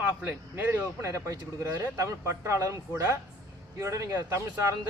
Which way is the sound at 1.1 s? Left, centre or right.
Right.